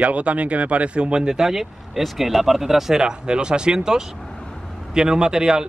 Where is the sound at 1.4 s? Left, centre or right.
Centre.